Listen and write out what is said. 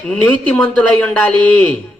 నీతిమంతులై ఉండాలి.